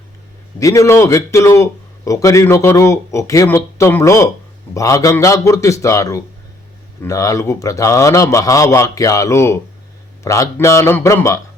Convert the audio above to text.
దీనిలో వ్యక్తులు ఒకరినొకరు ఒకే మొత్తంలో భాగంగా గుర్తిస్తారు. నాలుగు ప్రధాన మహావాక్యాలు: ప్రాజ్ఞానం బ్రహ్మ.